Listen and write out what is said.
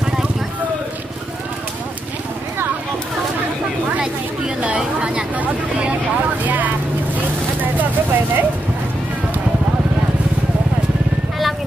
Này chị kia lấy, cho nhà tôi chị kia.